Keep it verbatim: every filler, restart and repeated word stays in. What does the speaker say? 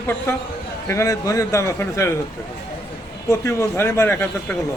পারতাম, সেখানে ধনের দাম এখন চার হাজার টাকা, প্রতি ধানে বার এক হাজার টাকা লস।